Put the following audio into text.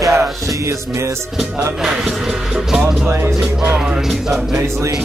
She is Miss Amazing. All the ladies are amazingly.